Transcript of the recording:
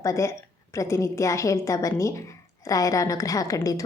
ಪದೇ ಪ್ರತಿನಿತ್ಯ ಹೇಳ್ತಾ ಬನ್ನಿ. ರಾಯರ ಅನುಗ್ರಹ ಖಂಡಿತ.